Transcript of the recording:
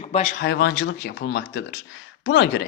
Büyükbaş hayvancılık yapılmaktadır. Buna göre.